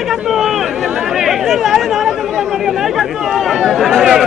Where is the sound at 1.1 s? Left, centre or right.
Centre.